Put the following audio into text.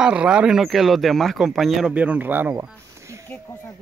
Raro, y no que los demás compañeros vieron raro, va. ¿Y qué cosa?